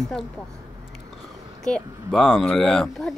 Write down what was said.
Sta un po'. Che Buono, raga. Un po' di.